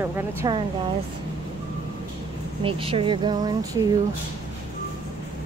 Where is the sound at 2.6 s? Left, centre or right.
Centre.